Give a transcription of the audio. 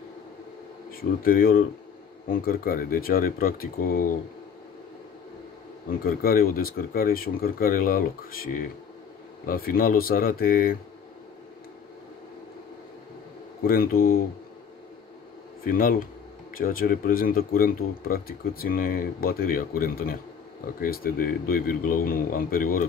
Și ulterior o încărcare. Deci are practic o încărcare, o descărcare și o încărcare la loc. Și la final o să arate curentul final, ceea ce reprezintă curentul practic cât ține bateria curent în ea. Dacă este de 2,1 ampere oră.